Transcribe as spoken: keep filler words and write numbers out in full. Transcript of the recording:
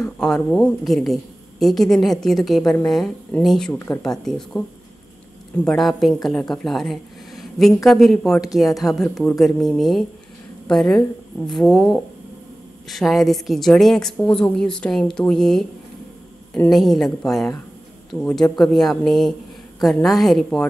और वो गिर गई। एक ही दिन रहती है तो कई बार मैं नहीं शूट कर पाती उसको। बड़ा पिंक कलर का फ्लावर है। विंका भी रिपोर्ट किया था भरपूर गर्मी में, पर वो शायद इसकी जड़ें एक्सपोज होगी उस टाइम, तो ये नहीं लग पाया। तो जब कभी आपने करना है रिपोर्ट।